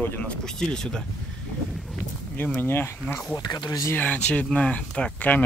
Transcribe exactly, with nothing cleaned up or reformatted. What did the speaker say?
Родина спустили сюда. И у меня находка, друзья, очередная. Так, камера.